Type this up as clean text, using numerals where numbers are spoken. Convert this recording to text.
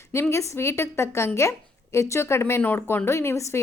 ನಿಮಗೆ ಸ್ವೀಟಿಗೆ ತಕ್ಕಂಗೆ ಹೆಚ್ಚು ಕಡಿಮೆ ನೋಡಿಕೊಂಡು ನೀವು.